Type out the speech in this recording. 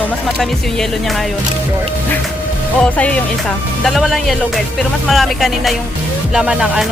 Mas matamis yung yelo niya ngayon. Sure. Oo, sa'yo yung isa. Dalawa lang yelo, guys. Pero mas marami kanina yung laman ng ano.